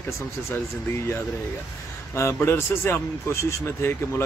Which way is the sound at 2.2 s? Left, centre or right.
Left.